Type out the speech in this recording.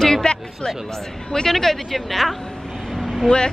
Do backflips. We're going to go to the gym now. Work.